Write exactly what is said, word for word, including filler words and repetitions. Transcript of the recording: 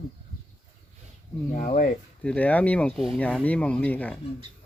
อืม หญ้าไว้ ทีแล้วมีหม่องปลูกหญ้ามีหม่องนี่ก็ อืม